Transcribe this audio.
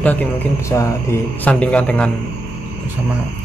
Mungkin bisa disandingkan dengan sama.